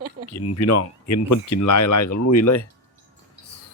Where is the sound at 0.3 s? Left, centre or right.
Left.